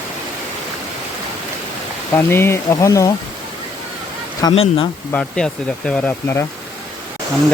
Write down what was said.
পানি এখনো থামের না, বাড়তে আছে, দেখতে পারা আপনারা। আম।